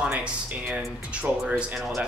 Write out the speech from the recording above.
And controllers and all that.